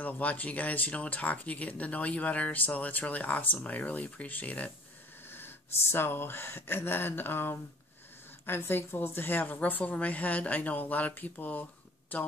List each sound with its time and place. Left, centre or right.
0.0 s speech: left
5.3 s speech: left